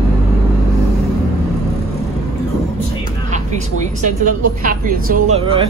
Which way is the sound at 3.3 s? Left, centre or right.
Right.